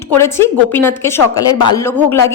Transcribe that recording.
করেছি। গোপীনাথকে সকালের বাল্যভোগ লাগিয়ে।